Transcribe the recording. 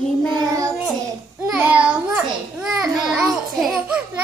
He melted, melted, melted.